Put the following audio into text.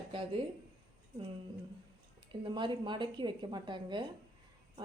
இருக்காது. இந்த மாதிரி மடக்கி வைக்க மாட்டாங்க.